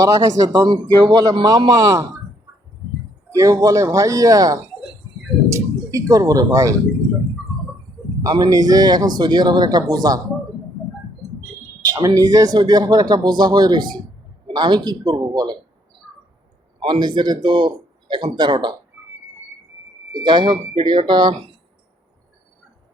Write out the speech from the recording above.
ধরা খাইছে তখন কেউ বলে মামা, কেউ বলে ভাইয়া। কি করবো রে ভাই, আমি নিজে এখন সৌদি আরবের একটা বোঝা, আমি নিজে সৌদি আরবের একটা বোঝা হয়ে রয়েছি। মানে আমি কি করবো বলে, আমার নিজের তো এখন 13টা। যাই হোক, ভিডিওটা।